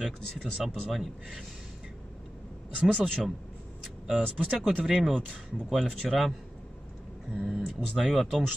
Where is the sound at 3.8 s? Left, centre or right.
Centre.